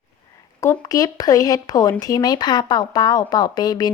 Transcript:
กุ๊บกิ๊บเผยเหตุผลที่ไม่พาเป่าเปาเป่าเปบิน